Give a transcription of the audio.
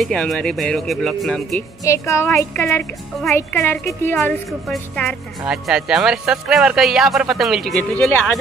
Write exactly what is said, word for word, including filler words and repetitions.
थी हमारे भैरव के ब्लॉग्स नाम की? एक white colour white colour की थी और उसके ऊपर स्टार था। अच्छा अच्छा, हमारे सब्सक्राइबर को यहाँ पर पतंग मिल चुकी है। तो चलिए आज।